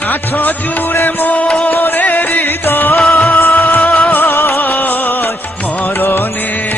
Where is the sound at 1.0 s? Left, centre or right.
Left.